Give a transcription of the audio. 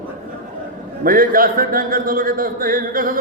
म्हणजे जास्त टँकर तालुक्यात असतं हे विकासाचं.